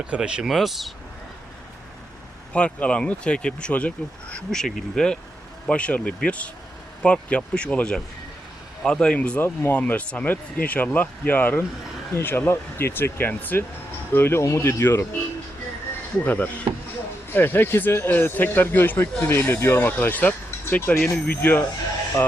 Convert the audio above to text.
Arkadaşımız park alanını terk etmiş olacak. Bu şekilde başarılı bir park yapmış olacak. Adayımız da Muammer Samet. İnşallah yarın inşallah geçecek kendisi. Öyle umut ediyorum. Bu kadar. Evet, herkese tekrar görüşmek dileğiyle diyorum arkadaşlar. Tekrar yeni bir video.